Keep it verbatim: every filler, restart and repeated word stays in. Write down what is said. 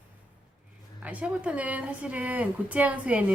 아, 시어버터는 사실은 고체 향수에는